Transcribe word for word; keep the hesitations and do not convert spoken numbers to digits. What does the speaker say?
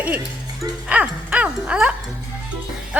อีก อ่ะอ้าวเอาละ